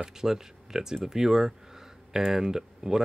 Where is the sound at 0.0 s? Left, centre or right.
Centre.